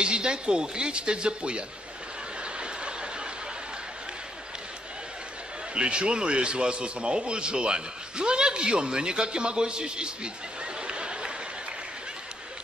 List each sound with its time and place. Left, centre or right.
0.0 s a man's voice: right
2.4 s a sound: right
5.8 s a man's voice: right